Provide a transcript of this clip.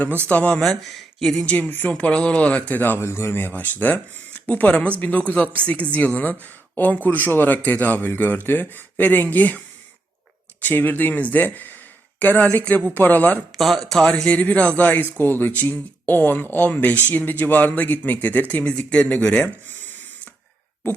Tamamen 7. emisyon paralar olarak tedavül görmeye başladı. Bu paramız 1968 yılının 10 kuruş olarak tedavül gördü ve rengi çevirdiğimizde genellikle bu paralar daha, tarihleri biraz daha eski olduğu için 10, 15, 20 civarında gitmektedir temizliklerine göre. Bu